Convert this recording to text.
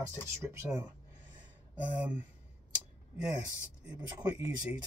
Plastic strips out. Yes, it was quite easy.